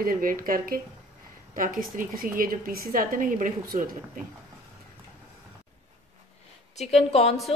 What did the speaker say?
देर wait करके, ताकि इस तरीके से ये जो पीसेस आते हैं ना, ये बड़े खूबसूरत लगते हैं। Chicken corn.